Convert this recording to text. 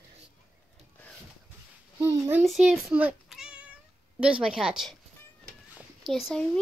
Let me see if my... There's my cat. Yes, I